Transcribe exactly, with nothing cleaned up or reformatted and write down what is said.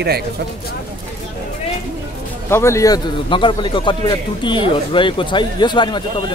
रहेको छ। तपाईँले यो नगरपालिका कतिवटा त्रुटिहरू रहेको छ, यसबारेमा चाहिँ तपाईँले।